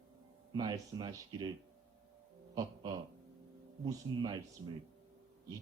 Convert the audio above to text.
말씀하시기를 허허, 무슨 말씀을.